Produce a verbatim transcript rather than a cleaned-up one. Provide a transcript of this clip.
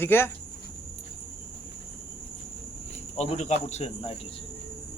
দিকে। অল্প একটু কাপড় ছেড়ে নাইটির।